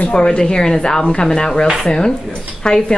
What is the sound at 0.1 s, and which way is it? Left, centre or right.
A man's voice, left.